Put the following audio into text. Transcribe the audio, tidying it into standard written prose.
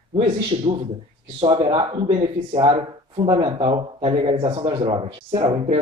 Não existe dúvida que só haverá um beneficiário fundamental da legalização das drogas. Será o